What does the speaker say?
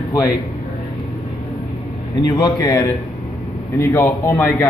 Plate and you look at it and you go, oh my God.